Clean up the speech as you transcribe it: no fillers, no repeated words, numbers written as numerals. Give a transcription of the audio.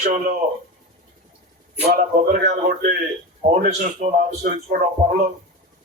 విషయంలో ఇవాళ కొబ్బరికాయలు కొట్టి ఫౌండేషన్ స్టోన్ ఆవిష్కరించుకోవడం పనులు.